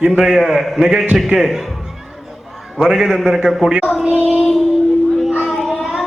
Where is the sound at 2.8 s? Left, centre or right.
Centre.